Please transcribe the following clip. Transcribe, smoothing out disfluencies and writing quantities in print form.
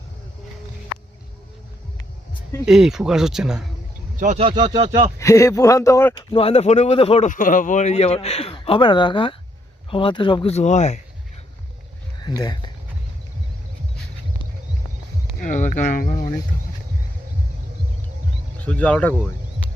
এই ফোকাস হচ্ছে না। চ চ চ চ চ। হে পুরান তো আমার নয়নদা ফোনের মধ্যে ফটো ইয়ে হবে না কাকা, সব হাতে সব কিছু হয়। দেখ। অনেক। সূর্য আলোটা কই?